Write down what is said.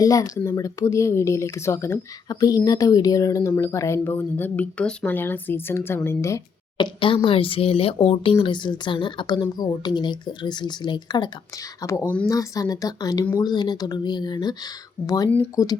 എല്ലാവർക്കും നമ്മുടെ പുതിയ വീഡിയോയിലേക്ക് സ്വാഗതം. അപ്പോൾ ഇന്നത്തെ വീഡിയോയിലൂടെ നമ്മൾ പറയാൻ പോകുന്നത് big boss Malayalam season 7-ന്റെ എട്ടാം ആഴ്ചയിലെ വോട്ടിംഗ് റിസൾട്ട്സാണ്. അപ്പോൾ നമുക്ക് റിസൾട്ട്സിലേക്ക് കടക്കാം. അപ്പോൾ ഒന്നാം സ്ഥാനത്ത് അനുമോൾ തന്നെ തുടരുകയാണ്. വൻ.